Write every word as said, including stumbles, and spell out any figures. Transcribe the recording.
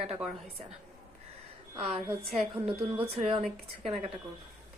কেনাকাটা করা হয়েছে না। আর হচ্ছে এখন নতুন বছরে অনেক কিছু কেনাকাটা করব।